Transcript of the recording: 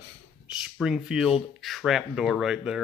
Springfield trapdoor right there.